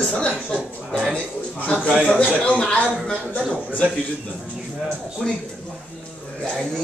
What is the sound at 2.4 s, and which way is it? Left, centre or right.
Speech, left.